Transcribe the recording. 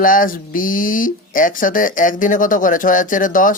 Plus B একসাথে একদিনে কত করে? 6 আর 4 10।